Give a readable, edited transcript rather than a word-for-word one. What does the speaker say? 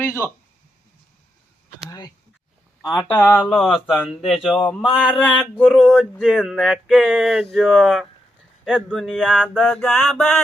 જો. આટલો સંદેશો મારા ગુરુજીને કેજો, એ દુનિયા દગા.